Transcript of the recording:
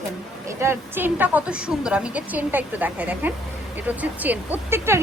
এটার চেনটা কত সুন্দর, আমি চেনটা একটু দেখাই। দেখেন, এটা হচ্ছে চেন, প্রত্যেকটা।